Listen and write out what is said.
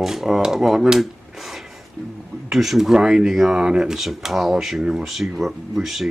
Well, I'm going to do some grinding on it and some polishing, and we'll see what we see.